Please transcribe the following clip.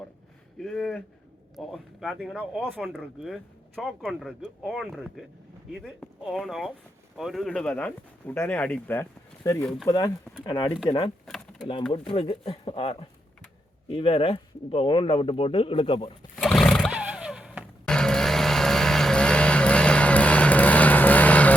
இது பார்த்தீங்கன்னா ஆஃப் ஒன்று இருக்குது, சோக் ஒன்று இருக்குது, ஆன் இருக்குது. இது ஆன் ஆஃப் ஒரு இழுவை தான், உடனே அடிப்பேன். சரி, இப்போ தான் நான் அடித்தேன்னா எல்லாம் விட்டுருக்கு. இவரை இப்போ ஓனில் விட்டு போட்டு இழுக்க போகிறேன்.